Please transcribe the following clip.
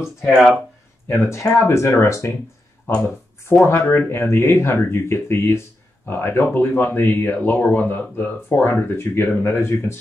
Tab, and the tab is interesting. On the 400 and the 800 you get these. I don't believe on the lower one, the 400, that you get them, and that is, you can